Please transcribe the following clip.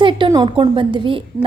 Set ನೋಡ್ಕೊಂಡು ಬಂದ್ವಿ.